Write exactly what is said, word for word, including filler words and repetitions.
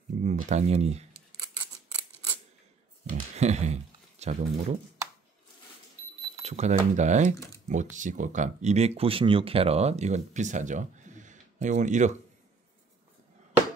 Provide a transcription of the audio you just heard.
뭐 당연히 자동으로 축하드립니다. 모찌 곶감 이백구십육 캐럿, 이건 비싸죠. 이건 일억.